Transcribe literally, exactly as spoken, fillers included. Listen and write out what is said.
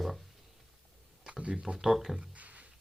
Типу дві повторки.